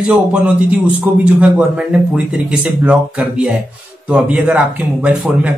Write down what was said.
जो ओपन होती थी उसको भी जो है गवर्नमेंट ने पूरी तरीके से ब्लॉक कर दिया है। तो अभी अगर आपके मोबाइल फोन में